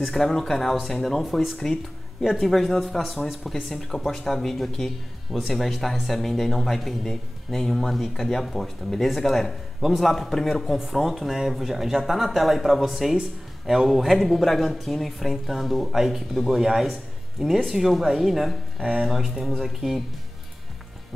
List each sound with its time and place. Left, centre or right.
0.0 s speech: centre